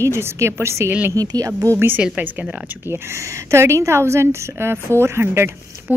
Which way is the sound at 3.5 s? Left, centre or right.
Right.